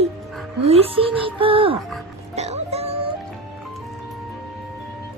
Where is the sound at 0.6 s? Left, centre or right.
Centre.